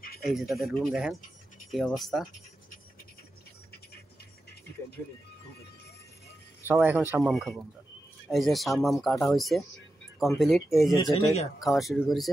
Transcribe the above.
এই যে তাদের রুম দেখেন কি অবস্থা। সবাই এখন সাম্মাম খাবো আমরা। এই যে সাম্মাম কাটা হয়েছে কমপ্লিট। এই যে যেটা খাওয়া শুরু করেছে।